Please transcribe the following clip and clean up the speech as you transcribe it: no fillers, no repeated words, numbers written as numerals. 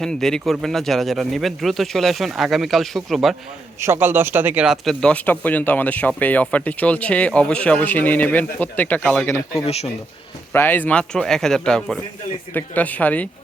দেরি করবেন না, যারা যারা নেবেন দ্রুত চলে আসুন। আগামীকাল শুক্রবার সকাল 10টা থেকে রাত্রে 10টা পর্যন্ত আমাদের শপে এই অফারটি চলছে। অবশ্যই অবশ্যই নিয়ে নেবেন। প্রত্যেকটা কালার কিন্তু খুবই সুন্দর। প্রাইস মাত্র 1000 টাকা করে প্রত্যেকটা শাড়ি।